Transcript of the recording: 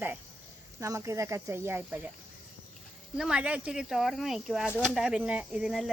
നമുക്കിതൊക്കെ ചെയ്യാം. ഇപ്പോഴ് ഇന്ന് മഴ ഇച്ചിരി തോർന്ന് നിൽക്കുക, അതുകൊണ്ടാണ് പിന്നെ ഇതിനെല്ലാം.